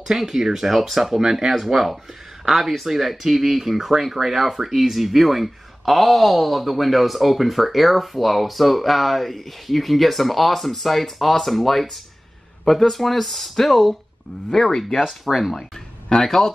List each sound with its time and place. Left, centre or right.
0.0 s speech: centre
0.7 s speech: centre
1.1 s speech: centre
15.0 s speech: centre
16.3 s speech: centre